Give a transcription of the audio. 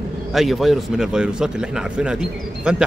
اي فيروس من الفيروسات اللي إحنا عارفينها دي، فانت.